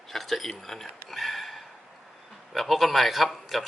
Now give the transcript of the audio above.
ชักจะอิ่มแล้วเนี่ย แล้วพบกันใหม่ครับกับ